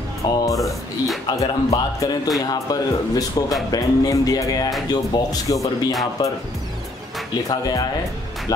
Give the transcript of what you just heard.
और अगर हम बात करें तो यहाँ पर विस्को का ब्रांड नेम दिया गया है, जो बॉक्स के ऊपर भी यहाँ पर लिखा गया है।